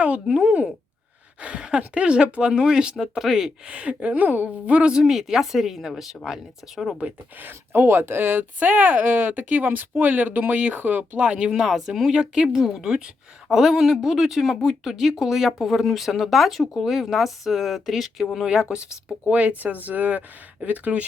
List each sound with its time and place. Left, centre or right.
0.0 s a woman's voice: right; by 3.5 s centre
3.7 s a woman's voice: right
5.1 s speech: centre
7.4 s speech: right
11.2 s a woman's voice: right
11.5 s speech: centre
18.7 s speech: centre